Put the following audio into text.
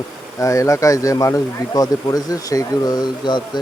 এলাকায় যে মানুষ বিপদে পড়েছে সেইগুলো যাতে।